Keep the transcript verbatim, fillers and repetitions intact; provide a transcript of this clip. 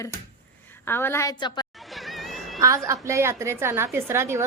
आम्हाला आहे चपाती. आज आपल्या यात्रेचा ना तिसरा दिवस.